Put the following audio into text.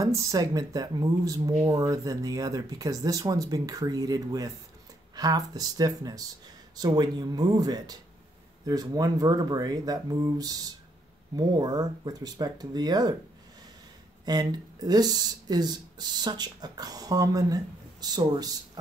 One segment that moves more than the other because this one's been created with half the stiffness. So when you move it, there's one vertebrae that moves more with respect to the other. And this is such a common source.